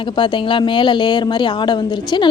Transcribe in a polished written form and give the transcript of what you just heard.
எனக்கு பார்த்தீங்களா மேலே லேயர் மாதிரி ஆடை வந்துருச்சு.